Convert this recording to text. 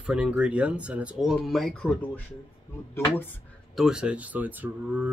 Different ingredients, and it's all micro dosage, so it's